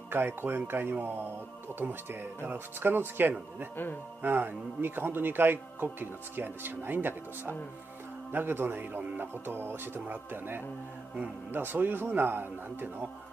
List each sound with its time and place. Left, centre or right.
0.1 s speech: right
3.7 s a man's voice: left
4.2 s speech: right